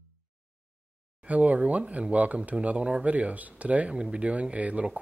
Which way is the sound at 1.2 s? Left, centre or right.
Right.